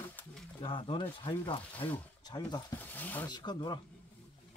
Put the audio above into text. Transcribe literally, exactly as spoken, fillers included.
야, 너네 자유다, 자유, 자유다. 가서 실컷 놀아.